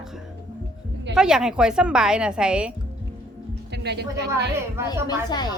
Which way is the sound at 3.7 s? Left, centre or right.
Right.